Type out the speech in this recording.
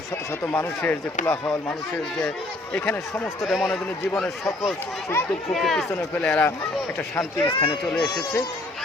শত শত মানুষের যে কোলাহল, মানুষের যে এখানে সমস্ত মনে জীবনের সকল সুখ দুঃখকে পিছনে ফেলে এরা একটা শান্তির স্থানে চলে এসেছে।